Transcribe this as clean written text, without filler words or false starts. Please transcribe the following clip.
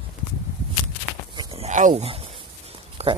Oh, crap.